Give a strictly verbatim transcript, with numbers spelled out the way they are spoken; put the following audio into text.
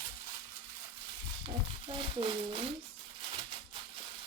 Зараз подивимось.